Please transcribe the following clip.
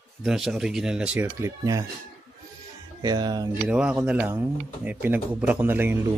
Doon sa original na circlip niya. Kaya ang ginawa ko na lang, eh, pinag-ubra ko na lang yung luma.